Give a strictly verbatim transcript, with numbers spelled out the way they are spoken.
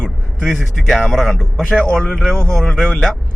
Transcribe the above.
Three sixty camera കണ്ടു. പക്ഷേ all wheel drive, four wheel drive ഇല്ല.